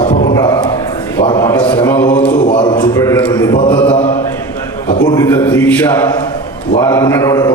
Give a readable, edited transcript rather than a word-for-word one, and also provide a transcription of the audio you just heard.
తప్పకుండా వారు పడ్డ శ్రమ కావచ్చు, వారు చూపెట్టినటువంటి నిబద్ధత, అకుంఠిత దీక్ష, వారికి ఉన్నటువంటి.